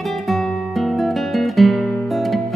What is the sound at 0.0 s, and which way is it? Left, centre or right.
Music, centre.